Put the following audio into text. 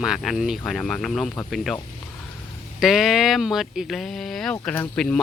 หมากอันนี้ข่อยนะ หมากน้ำนมข่อยเป็นดอก เต็มหมดอีกแล้ว กำลังเป็นหม